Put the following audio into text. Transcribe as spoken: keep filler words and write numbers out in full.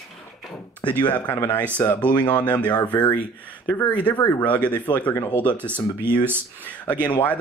They do have kind of a nice uh, bluing on them. They are very, they're very, they're very rugged. They feel like they're gonna hold up to some abuse. Again, why